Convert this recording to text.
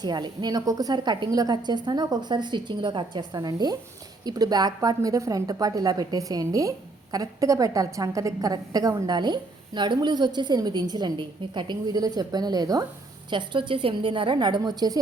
చేయాలి. నేను ఒక్కొక్కసారి కటింగ్లో కట్ చేస్తాను, ఒక్కొక్కసారి స్టిచ్చింగ్లో కట్ చేస్తానండి. ఇప్పుడు బ్యాక్ పార్ట్ మీద ఫ్రంట్ పార్ట్ ఇలా పెట్టేసేయండి. కరెక్ట్గా పెట్టాలి, చంక దగ్గర కరెక్ట్గా ఉండాలి. నడుము లూజ్ వచ్చేసి 8 ఇంచులండి. మీకు కటింగ్ వీడియోలో చెప్పానో లేదో. చెస్ట్ వచ్చేసి 8.5, నడుము వచ్చేసి.